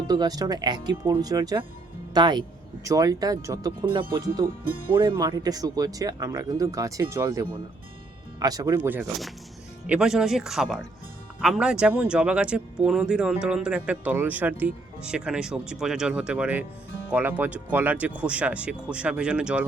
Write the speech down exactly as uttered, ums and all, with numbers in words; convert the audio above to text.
গাছটারও একই পরিচর্যা। তাই জলটা যতক্ষণ না পর্যন্ত উপরে মাটিটা শুকোচ্ছে আমরা কিন্তু গাছে জল দেব না। আশা করি বোঝা গেল। এবার চলে আসি খাবার। আমরা যেমন জবা গাছে পনেরো দিন অন্তর অন্তর একটা তরল সার দিই, সেখানে সবজি পচা জল হতে পারে, কলা পচ কলার যে খোসা, সে খোসা ভেজানো জল।